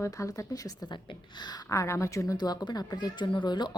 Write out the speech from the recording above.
সবাই ভালো থাকবেন, সুস্থ থাকবেন, আর আমার জন্য দোয়া করবেন। আপনাদের জন্য রইল।